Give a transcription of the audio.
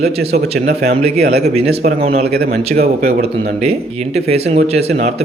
వచ్చేసి ఒక చిన్న ఫ్యామిలీకి అలాగే బిజినెస్ పరంగా ఉన్న వాళ్ళకైతే మంచిగా ఉపయోగపడుతుందండి. ఈ ఇంటి ఫేసింగ్ వచ్చేసి నార్త్.